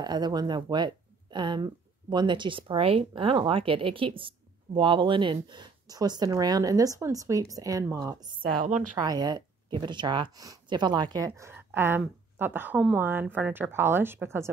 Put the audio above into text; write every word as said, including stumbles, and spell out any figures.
Other one, the wet um, one that you spray, I don't like it. It keeps wobbling and twisting around, and this one sweeps and mops. So I'm gonna try it, give it a try, see if I like it. Um, bought the Homeline furniture polish because it